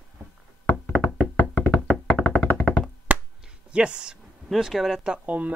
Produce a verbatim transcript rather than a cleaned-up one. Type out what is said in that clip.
Yes! Nu ska jag berätta om